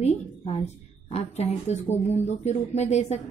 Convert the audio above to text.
बारिश। आप चाहें तो इसको बूंदों के रूप में दे सकते।